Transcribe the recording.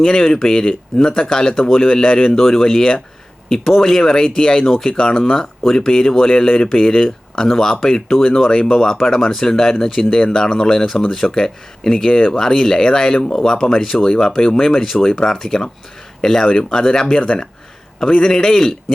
ഇങ്ങനെ ഒരു പേര് ഇന്നത്തെ കാലത്ത് പോലും എല്ലാവരും എന്തോ ഒരു വലിയ, ഇപ്പോൾ വലിയ വെറൈറ്റിയായി നോക്കിക്കാണുന്ന ഒരു പേര് പോലെയുള്ള ഒരു പേര് അന്ന് വാപ്പ ഇട്ടു എന്ന് പറയുമ്പോൾ വാപ്പയുടെ മനസ്സിലുണ്ടായിരുന്ന ചിന്ത എന്താണെന്നുള്ളതിനെ സംബന്ധിച്ചൊക്കെ എനിക്ക് അറിയില്ല. ഏതായാലും വാപ്പ മരിച്ചുപോയി, വാപ്പയും ഉമ്മയും മരിച്ചുപോയി. പ്രാർത്ഥിക്കണം എല്ലാവരും, അതൊരു അഭ്യർത്ഥന. അപ്പോൾ ഇതിനിടയിൽ.